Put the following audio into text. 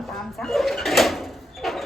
आमचा.